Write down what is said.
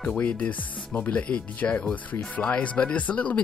The way this Mobula 8 DJI O3 flies, but it's a little bit